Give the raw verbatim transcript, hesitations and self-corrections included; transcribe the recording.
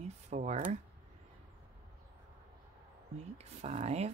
Four, week five.